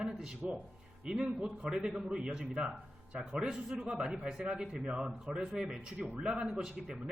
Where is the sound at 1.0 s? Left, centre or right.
Centre.